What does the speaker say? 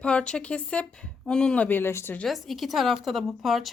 Parça kesip onunla birleştireceğiz. İki tarafta da bu parça.